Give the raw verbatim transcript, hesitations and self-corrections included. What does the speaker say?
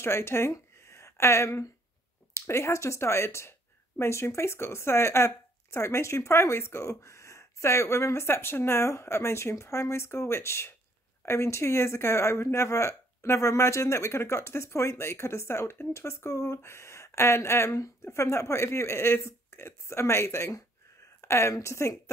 Frustrating. Um, but he has just started mainstream preschool, so uh, sorry, mainstream primary school. So we're in reception now at mainstream primary school, which, I mean, two years ago I would never, never imagine that we could have got to this point, that he could have settled into a school. And um, from that point of view, it is, it's amazing um, to think